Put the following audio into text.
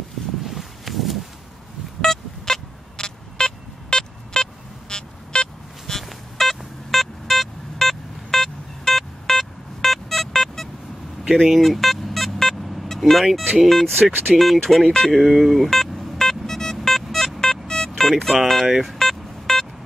Getting 19, 16, 22, 25.